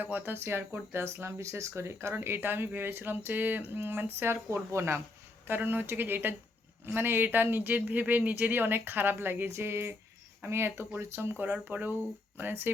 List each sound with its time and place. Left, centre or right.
0.0 s speech: right
5.5 s speech: right